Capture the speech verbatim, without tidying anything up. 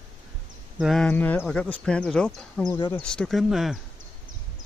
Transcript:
Then uh, I'll get this painted up and we'll get it stuck in there.